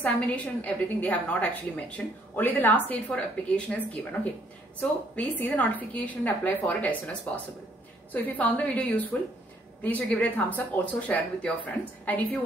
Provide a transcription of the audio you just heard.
Examination, everything they have not actually mentioned. Only the last date for application is given. Okay, so please see the notification and apply for it as soon as possible. So if you found the video useful, please do give it a thumbs up, also share it with your friends. And if you